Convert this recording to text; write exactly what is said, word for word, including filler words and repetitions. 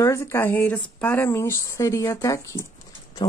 quatorze carreiras, para mim, seria até aqui. Então,